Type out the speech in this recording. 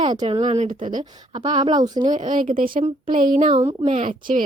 പാറ്റേണിലാണ് എടുത്തത്. അപ്പോൾ ആ ബ്ലൗസിന് ഏകദേശം പ്ലെയിൻ ആവും മാച്ച്.